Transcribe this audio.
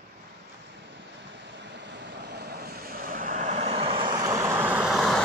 (no speech)